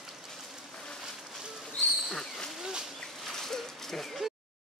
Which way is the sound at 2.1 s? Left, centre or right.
Centre.